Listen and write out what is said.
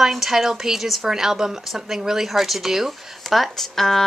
Find title pages for an album something really hard to do, but